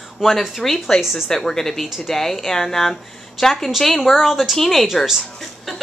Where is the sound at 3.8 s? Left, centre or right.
Centre.